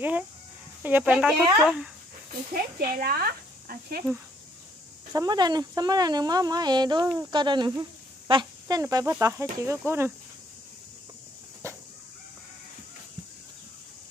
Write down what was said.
Giờ bên đó có chúa. Sao mới đây nè, sao mới đây nè, mới mới đố coi đây nè.ไป, tênไปbắt tao hay chỉ có cô nè.